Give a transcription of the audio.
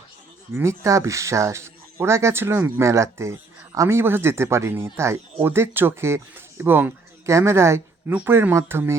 মিতা বিশ্বাস। ওরা গেছিলো মেলাতে, আমি এবছর যেতে পারিনি, তাই ওদের চোখে এবং ক্যামেরায় নুপুরের মাধ্যমে।